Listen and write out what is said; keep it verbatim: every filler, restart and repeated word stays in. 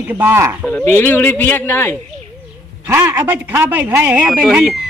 बा। चलो, बीड़ी उड़ी पिए के नहीं? हाँ, अब खाबै भाई है। बहन।